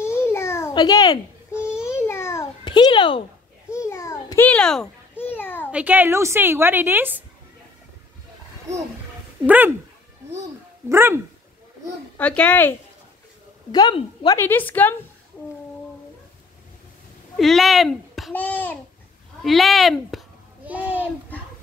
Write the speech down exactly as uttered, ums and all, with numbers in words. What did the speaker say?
Pillow. Again. Pillow. Pillow. Pillow. Pillow. Pillow. Okay, Lucy, what is this? Gum. Broom. Gum. Broom. Gum. Okay. Gum. What is this gum? Mm. Lamp. Lamp. Lamp. Lamp.